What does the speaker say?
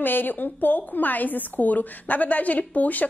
Vermelho um pouco mais escuro. Na verdade, ele puxa